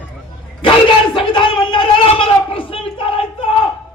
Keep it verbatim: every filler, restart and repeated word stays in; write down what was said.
घर घर संविधान म्हणणाऱ्याला मला प्रश्न विचारायचा.